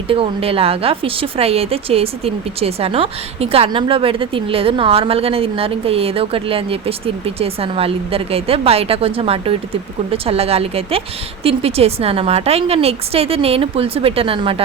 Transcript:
ఉండేలాగా fish fry అయితే చేసి తినిపించేశాను. ఇంకా అన్నంలో పెడితే తినలేదు, నార్మల్గానే తిన్నారు. ఇంకా ఏదో ఒకటిలే అని చెప్పేసి తినిపించేసాను వాళ్ళిద్దరికైతే. బయట కొంచెం అటు ఇటు తిప్పుకుంటూ చల్లగాలికైతే తినిపించేసిన అనమాట. ఇంకా నెక్స్ట్ అయితే నేను పులుసు పెట్టాను అనమాట.